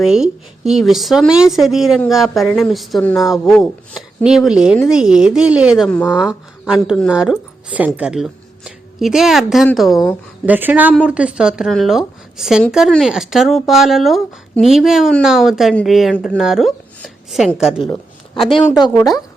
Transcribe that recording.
ఈ విశ్వమే శరీరంగా పరిణమిస్తున్నావు, నీవు లేనిది ఏదీ లేదమ్మా అంటున్నారు శంకర్లు. ఇదే అర్థంతో దక్షిణామూర్తి స్తోత్రంలో శంకరుని అష్టరూపాలలో నీవే ఉన్నావు తండ్రి అంటున్నారు శంకర్లు. అదేమిటో కూడా